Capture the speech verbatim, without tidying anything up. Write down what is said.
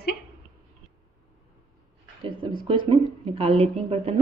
तो इसको इसमें निकाल लेते हैं बर्तन में।